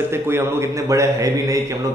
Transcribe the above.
सकते, कोई हम लोग इतने बड़े है भी नहीं कि हम लोग।